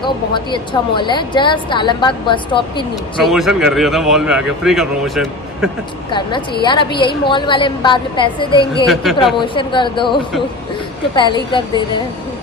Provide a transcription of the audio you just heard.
वो बहुत ही अच्छा मॉल है, just Alambagh bus stop के नीचे। प्रमोशन कर रही होता मॉल में आके, फ्री का प्रमोशन करना चाहिए यार। अभी यही मॉल वाले बाद में पैसे देंगे कि प्रमोशन कर दो, तो पहले ही कर दे रहे हैं।